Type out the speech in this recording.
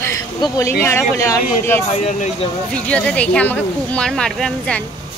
ওকে বলিনি, আমরা ভোলে বাবার মন্দিরে এসেছি। ভিডিওতে দেখে আমাকে খুব মার মারবে আমি জানি।